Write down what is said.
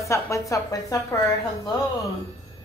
What's up, what's up, what's up? Hello.